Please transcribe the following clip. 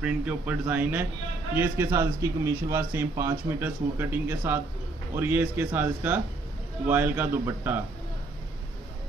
Print के ऊपर design है। ये इसके साथ इसकी कमीज salwar same 5 metre suit cutting के साथ, और ये इसके साथ इसका वायल का दुपट्टा।